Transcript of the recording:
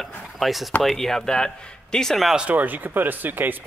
License plate, you have that. Decent amount of storage. You could put a suitcase.